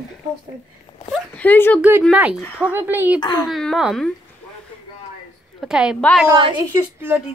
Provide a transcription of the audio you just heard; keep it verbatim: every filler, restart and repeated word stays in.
Who's your good mate? Probably your mum. Okay, bye guys. Oh, it's just bloody.